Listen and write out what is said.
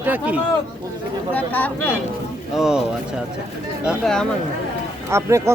এটা কি? ও আচ্ছা আচ্ছা, আপনি কত?